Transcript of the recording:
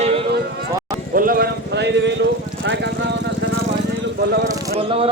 Bollavaram 15,000, సాకల్ Ravana Anjaneyulu Bollavaram.